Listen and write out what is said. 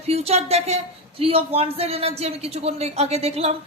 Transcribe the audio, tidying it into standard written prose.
Future দেখে। Three of ওয়ান্সের energy আমি কিছুক্ষণ আগে দেখলাম।